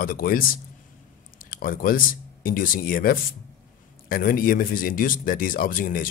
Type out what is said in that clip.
On the coils, inducing EMF, and when EMF is induced, that is opposing in nature.